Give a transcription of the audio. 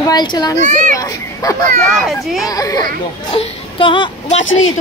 Mobile चलाने से क्या है जी? कहाँ वॉच नहीं है?